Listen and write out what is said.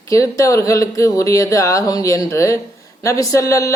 கிறித்தவர்களுக்கு உரியது ஆகும் என்று நபி.